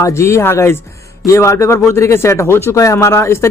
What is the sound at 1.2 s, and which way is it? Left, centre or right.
Speech, left.